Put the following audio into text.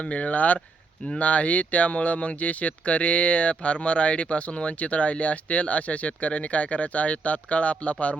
मिळणार नाही. त्यामुळं मग जे शेतकरी फार्मर IDपासून वंचित राहिले असतील, अशा शेतकऱ्यांनी काय करायचं आहे? तात्काळ आपला फार्मर.